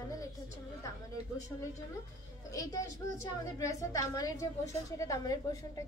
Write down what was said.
এটা হচ্ছে আমাদের দামানের পোর্শনের জন্য। তো এইটা আসবে হচ্ছে আমাদের ড্রেসের দামানের যে পোর্শন, সেটা দামানের পোর্শনটা।